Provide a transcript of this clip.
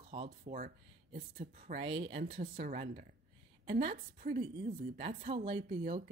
Called for is to pray and to surrender. And that's pretty easy. That's how light the yoke